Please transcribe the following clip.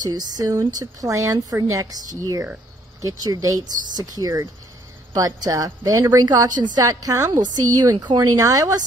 Too soon to plan for next year. Get your dates secured. But vanderbrinkauctions.com. We'll see you in Corning, Iowa,